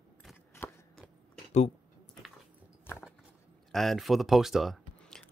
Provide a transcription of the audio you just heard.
Boop. And for the poster,